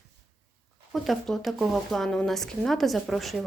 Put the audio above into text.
Отак, такого плану у нас кімната. Запрошую.